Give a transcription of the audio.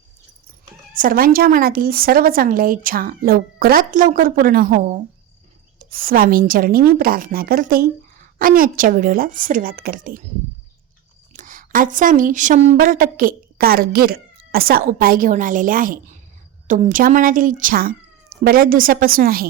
सर्वांच्या मनातील सर्व चांगल्या इच्छा लवकरात लवकर पूर्ण हो, स्वामींचरणी मी प्रार्थना करते आणि आजच्या व्हिडिओला सुरुवात करते. आजचा मी 100% कारगीर असा उपाय घेऊन आलेले आहे. तुमच्या मनातील इच्छा बऱ्याच दिवसापासून आहे.